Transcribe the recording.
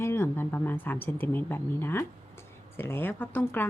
ให้เหลื่อมกันประมาณ3เซนติเมตรแบบนี้นะ เสร็จแล้วพับตรงกลาง